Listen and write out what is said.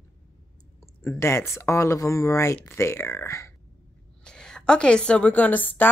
That's all of them right there. Okay, so we're going to stop.